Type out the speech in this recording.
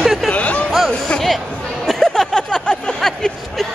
Oh shit.